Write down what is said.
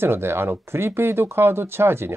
すので、プリペイドカードチャージに。